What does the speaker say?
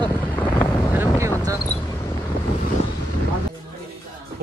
हेरौँ के हुन्छ।